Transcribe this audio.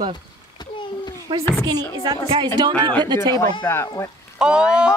Where's the skinny? Is that the skinny? Guys, don't keep hitting the table. Like that. What? Oh!